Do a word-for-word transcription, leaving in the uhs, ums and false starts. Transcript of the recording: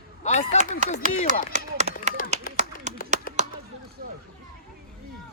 А Остапенко зліва.